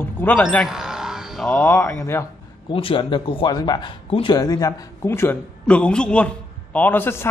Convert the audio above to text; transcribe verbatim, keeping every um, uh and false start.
Cũng rất là nhanh. Đó, anh em thấy không? Cũng chuyển được cuộc gọi danh bạ, cũng chuyển được tin nhắn, cũng chuyển được ứng dụng luôn. Đó, nó sẽ.